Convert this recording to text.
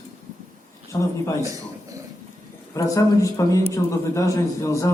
Szanowni Państwo, wracamy dziś pamięcią do wydarzeń związanych.